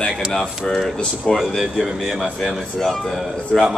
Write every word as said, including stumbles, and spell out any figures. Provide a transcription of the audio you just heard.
Thank enough for the support that they've given me and my family throughout the throughout my.